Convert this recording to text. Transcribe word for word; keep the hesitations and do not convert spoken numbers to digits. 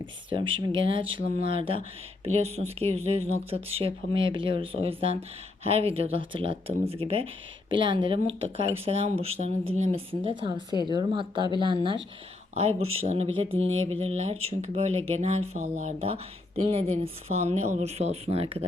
İstiyorum. Şimdi genel açılımlarda biliyorsunuz ki yüzde yüz nokta atışı yapamayabiliyoruz. O yüzden her videoda hatırlattığımız gibi bilenlere mutlaka yükselen burçlarını dinlemesini de tavsiye ediyorum. Hatta bilenler ay burçlarını bile dinleyebilirler. Çünkü böyle genel fallarda dinlediğiniz fal ne olursa olsun arkadaşlar.